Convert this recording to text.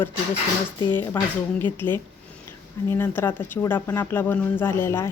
वरती बसूनच ते भाजवून घेतले. आणि नंतर आता चिवडा पण आपला बनवून झालेला आहे.